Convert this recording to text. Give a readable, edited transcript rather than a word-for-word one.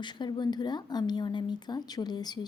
নমস্কার বন্ধুরা, আমি অনামিকা চলে এসেছি।